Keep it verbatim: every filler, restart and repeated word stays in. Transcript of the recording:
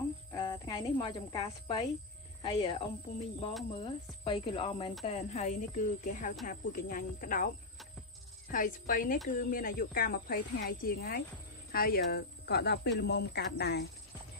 ថ្ងៃនេះមកចំការស្ពៃហើយអ៊ំពូមីងបងមើលស្ពៃគឺល្អមែនតើហើយនេះគឺគេហៅថាពូជកញ្ញាញ់ក្តោបហើយស្ពៃនេះគឺមានអាយុកាលម្ភៃថ្ងៃជាងហើយហើយក៏ដល់ពេលល្មមកាត់ដែរ។